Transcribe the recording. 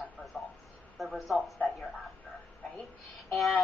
results, the results that you're after, right? And